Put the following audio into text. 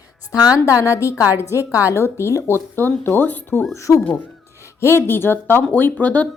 স্থান দানাদি কার্যে কালো তিল অত্যন্ত শুভ। হে দ্বিজোত্তম, ওই প্রদত্ত।